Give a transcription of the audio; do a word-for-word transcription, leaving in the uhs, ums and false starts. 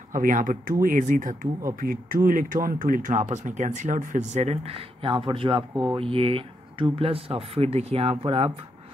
अब यहाँ पर टू ए जी था टू, अब ये two electron two electron आपस में कैंसिल आउट, फिर जेड एन यहाँ पर जो आपको ये टू प्लस, और फिर देखिए यहाँ पर आप।